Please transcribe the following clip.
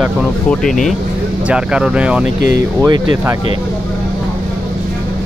এখনো ফোটেনি, যার কারণে অনেকেই ওয়েটে থাকে।